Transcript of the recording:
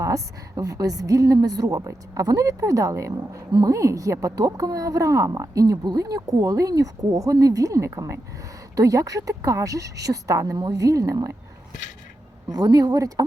Вас з вільними зробить? А вони відповідали йому: ми є потомками Авраама і не були ніколи і ні в кого невільниками. То як же ти кажеш, що станемо вільними? Вони говорять, а